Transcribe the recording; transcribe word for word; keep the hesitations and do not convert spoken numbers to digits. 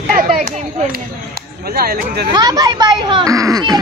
आता है गेम खेलने में। मजा आया लेकिन। हाँ भाई भाई हाँ।